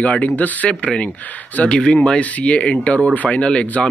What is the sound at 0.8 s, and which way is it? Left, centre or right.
Speech, left.